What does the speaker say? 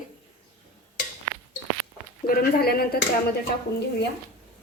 गरम झाल्यानंतर त्यामध्ये टाकून घेऊया.